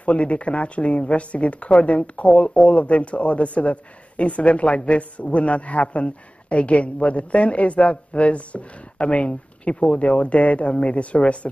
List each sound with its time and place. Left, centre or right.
0.0 s speech: left